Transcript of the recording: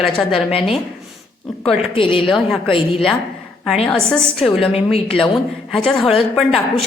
दरम्याने cut केलेलं ह्या कैरीला आणि असंच ठेवलं मी मीठ लावून. ह्याच्यात हळद पण टाकू.